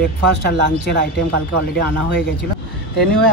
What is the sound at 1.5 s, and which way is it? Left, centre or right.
Speech, right.